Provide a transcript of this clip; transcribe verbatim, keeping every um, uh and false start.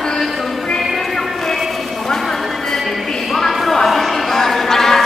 존 프랭크 평택 이정환 선수는 매트 이 번 앞으로 와주시기 바랍니다.